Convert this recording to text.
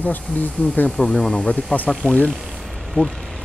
Acho que não tem problema não. Vai ter que passar com ele por